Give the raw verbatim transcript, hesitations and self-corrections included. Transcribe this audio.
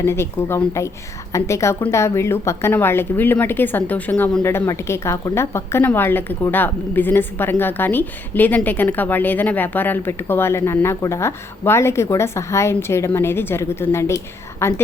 అనేది ఎక్కువగా ఉంటాయి. అంతేకాకుండా వీళ్ళు పక్కన వాళ్ళకి, వీళ్ళు మటుకే సంతోషంగా ఉండడం మటుకే కాకుండా పక్కన వాళ్ళకి కూడా బిజినెస్ పరంగా కానీ, లేదంటే కనుక వాళ్ళు ఏదైనా వ్యాపారాలు పెట్టుకోవాలని అన్నా కూడా వాళ్ళకి కూడా సహాయం చేయడం అనేది జరుగుతుందండి. అంతే.